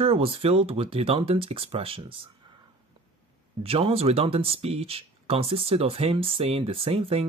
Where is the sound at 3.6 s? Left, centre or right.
Right.